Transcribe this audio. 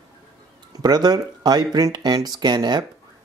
Brother iPrint and Scan app.